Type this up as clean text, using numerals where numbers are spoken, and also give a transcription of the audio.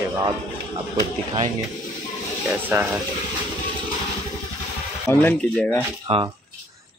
के बाद आपको दिखाएंगे कैसा है। ऑनलाइन कीजिएगा। हाँ।